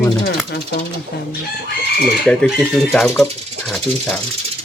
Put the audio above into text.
5 52 53 มั่นใจแต่ 703 กับ 503